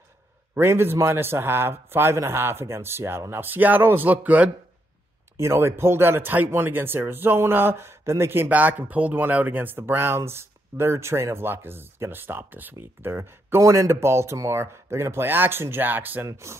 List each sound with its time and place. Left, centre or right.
0.6 s speech: right
5.4 s speech: right
16.3 s speech: right